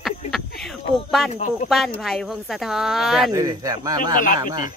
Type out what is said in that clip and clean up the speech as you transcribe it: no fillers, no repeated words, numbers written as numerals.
ปลูกปั้น ปลูกปั้น ไผ่พงศธร แซ่บเลย แซ่บ มา มา มา มา